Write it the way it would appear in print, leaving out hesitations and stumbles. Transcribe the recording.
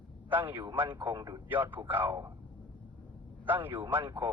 ตั้งอยู่มั่นคงดุจยอดภูเขา ตั้งอยู่มั่นคง